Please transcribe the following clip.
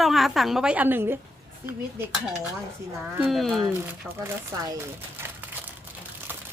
เราหาสั่งมาไว้อันหนึ่งดิ ชีวิตเด็กหอสินะ อืม แบบว่าเขาก็จะใส่